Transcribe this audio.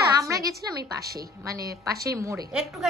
আমরা গেছিলাম এই পাশেই, মানে পাশেই মোড়ে। একটু।